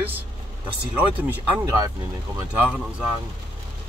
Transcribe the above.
Ist, dass die Leute mich angreifen in den Kommentaren und sagen,